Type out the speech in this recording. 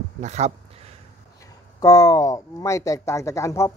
นะครับ ก็ไม่แตกต่างจากการเพาะ